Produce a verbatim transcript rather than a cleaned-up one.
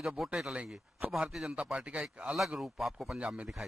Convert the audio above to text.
जब वोटें टलेंगी तो भारतीय जनता पार्टी का एक अलग रूप आपको पंजाब में दिखाई।